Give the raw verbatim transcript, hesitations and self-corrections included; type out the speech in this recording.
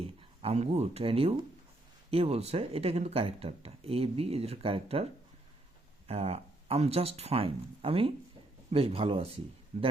I'm good, and you? এ বলছে, এটা কিন্তু কারেক্টারটা, এ বি এদের character. I'm just fine, আমি বেশ ভালো আছি।